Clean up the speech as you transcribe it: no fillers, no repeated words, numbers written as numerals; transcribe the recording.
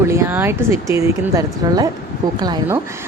അടിപൊളിയായിട്ട് സെറ്റ് ചെയ്തിരിക്കുന്ന തരത്തിലുള്ള പൂക്കളായിരുന്നു.